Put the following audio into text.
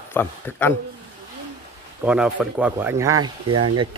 Phẩm thức ăn. Còn phần quà của anh hai thì ngày.